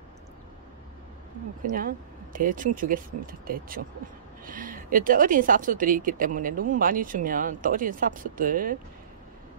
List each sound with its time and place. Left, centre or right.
1.6 s speech: right